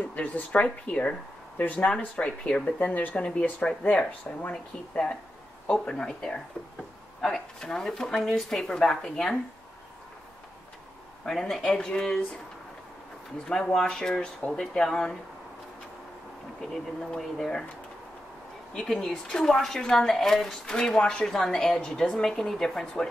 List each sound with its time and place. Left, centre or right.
0.1 s speech: left
2.8 s speech: left
5.7 s a woman's voice: centre
11.2 s a woman's voice: centre
13.5 s a woman's voice: centre
16.7 s a woman's voice: centre
18.7 s a woman's voice: centre
20.4 s a woman's voice: centre